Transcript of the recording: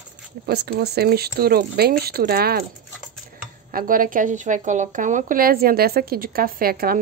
Depois que você misturou bem misturado, agora aqui a gente vai colocar uma colherzinha dessa aqui de café, aquela